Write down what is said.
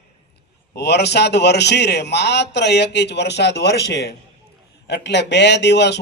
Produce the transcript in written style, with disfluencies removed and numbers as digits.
વરસાદ વરસી રે, માત્ર 1 ઇંચ વરસાદ વરસે એટલે 2 દિવસ.